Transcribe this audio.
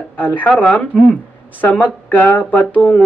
Al-Haram sa Makkah patungo